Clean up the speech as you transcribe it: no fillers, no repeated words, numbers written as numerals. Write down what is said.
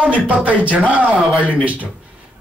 ಒಂದು 25 ಜನ ವಯಲಿನಿಸ್ಟ್.